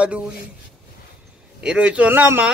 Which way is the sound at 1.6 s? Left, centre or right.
Right.